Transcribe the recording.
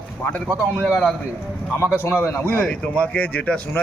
ভাটের কথা অন্য জায়গায় রাখবে, আমাকে শোনাবে না, বুঝলে? আমি তোমাকে যেটা শোনা।